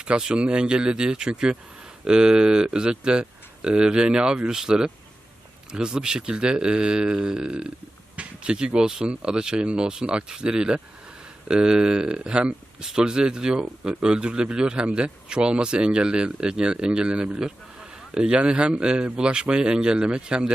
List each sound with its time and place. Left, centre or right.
0.3 s speech: right